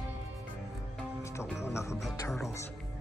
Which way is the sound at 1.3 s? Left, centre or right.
Centre.